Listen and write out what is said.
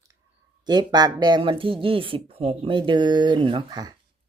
เจ๊ปากแดงวันที่ 26 ไม่เดินเนาะค่ะ